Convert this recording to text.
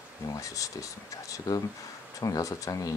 이용하실 수도 있습니다. 지금 총 6장의.